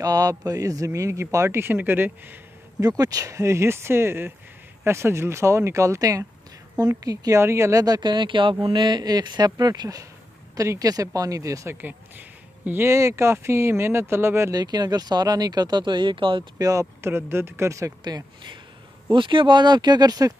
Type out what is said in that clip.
आप इस ज़मीन की पार्टीशन करें, जो कुछ हिस्से ऐसा झुलसाव निकालते हैं उनकी क्यारी अलहदा करें कि आप उन्हें एक सेपरेट तरीके से पानी दे सकें। ये काफ़ी मेहनत तलब है, लेकिन अगर सारा नहीं करता तो एक आध पे आप तरद्दुद कर सकते हैं। उसके बाद आप क्या कर सकते